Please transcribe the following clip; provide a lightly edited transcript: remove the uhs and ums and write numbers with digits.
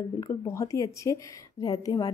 बिल्कुल बहुत ही अच्छे रहते हैं हमारे।